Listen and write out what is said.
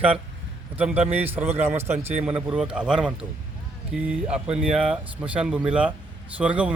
नमस्कार. प्रथमतः मी सर्व ग्रामस्थांचे मनपूर्वक आभार मानतो की आपण या स्मशानभूमीला स्वर्गभूमी.